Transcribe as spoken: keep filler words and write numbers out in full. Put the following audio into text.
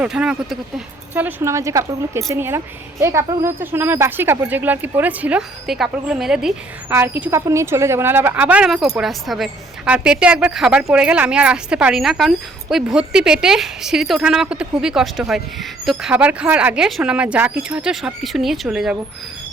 ওঠানামা করতে করতে। চলো, সোনামার যে কাপড়গুলো কেচে নিয়ে এলাম, এই কাপড়গুলো হচ্ছে সোনামার বাসি কাপড়, যেগুলো আর কি পরেছিল। তো এই কাপড়গুলো মেলে দিই, আর কিছু কাপড় নিয়ে চলে যাবো, নাহলে আবার আবার আমাকে ওপরে আসতে হবে। আর পেটে একবার খাবার পড়ে গেলে আমি আর আসতে পারি না, কারণ ওই ভর্তি পেটে সিঁড়িতে ওঠানামা করতে খুবই কষ্ট হয়। তো খাবার খাওয়ার আগে সোনামার যা কিছু আছে সব কিছু নিয়ে চলে যাব।